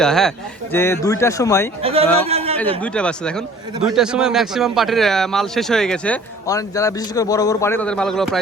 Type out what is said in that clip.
হ্যাঁ, যে 2টার সময়, এই যে 2টা বাজছে দেখুন, 2টার সময় ম্যাক্সিমাম পাটের মাল শেষ হয়ে গেছে। অনেক যারা বিশেষ করে বড় বড় পাটে তাদের মালগুলো প্রায়।